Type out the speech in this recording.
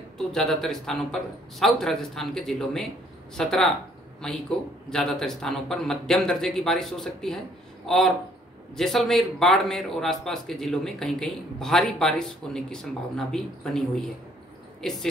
तो ज़्यादातर स्थानों पर साउथ राजस्थान के जिलों में 17 मई को ज़्यादातर स्थानों पर मध्यम दर्जे की बारिश हो सकती है और जैसलमेर, बाड़मेर और आसपास के जिलों में कहीं कहीं भारी बारिश होने की संभावना भी बनी हुई है। इस।